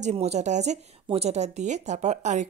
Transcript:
যে মোচাটা আছে মোচাটা দিয়ে তারপর আরেক।